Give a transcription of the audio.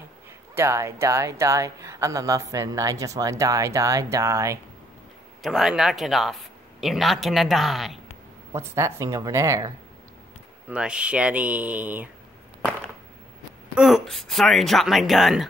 Die, die, die. I'm a muffin. I just want to die, die, die. Come on, knock it off. You're not gonna die. What's that thing over there? Machete. Oops, sorry, I dropped my gun.